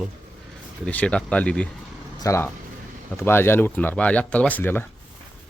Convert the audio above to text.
तरी शेट आत्ता आली ती. चला आता बाजी आणि उठणार. बाजी आत्ताच बसलेला.